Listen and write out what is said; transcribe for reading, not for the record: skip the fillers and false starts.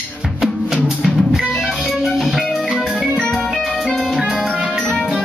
(no speech)